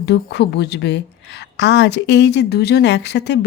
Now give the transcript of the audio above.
দুঃখ বুঝবে। আজ এই যে দুজন একসাথে।